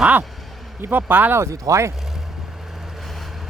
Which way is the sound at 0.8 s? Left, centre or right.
Right.